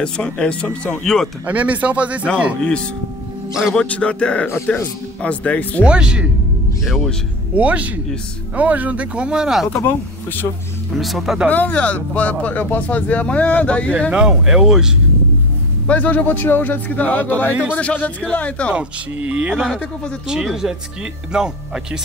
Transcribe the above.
É sua missão. E outra? A minha missão é fazer isso aqui. Não, isso. Mas eu vou te dar até as 10. Hoje? É hoje. Hoje? Isso. Não, hoje não tem como, Renato. Então tá bom, fechou. A missão tá dada. Não, viado, eu posso fazer amanhã, daí, né? Não, é hoje. Mas hoje eu vou tirar o jet ski da água lá, então eu vou deixar o jet ski lá, então. Não, tira. Ah, mas não tem como fazer tudo. Tira o jet ski. Não, aqui.